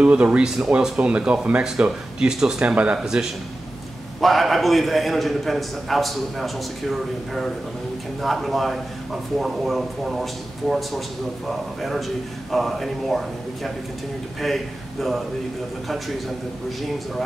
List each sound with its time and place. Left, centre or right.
0.0 s speech: right
0.4 s speech: centre
3.0 s a man's voice: centre
14.4 s a man's voice: centre